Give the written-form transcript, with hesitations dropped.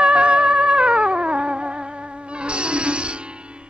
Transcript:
(no speech)